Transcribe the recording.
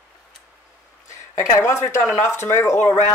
Okay, once we've done enough to move it all around,